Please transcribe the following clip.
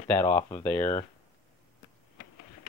That off of there.